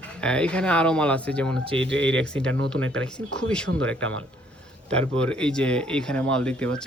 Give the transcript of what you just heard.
এখানে আরও মাল আছে, যেমন হচ্ছে এই র্যাক্সিনটা নতুন একটা র্যাক্সিন, খুবই সুন্দর একটা মাল। তারপর এই যে এইখানে মাল দেখতে পাচ্ছেন।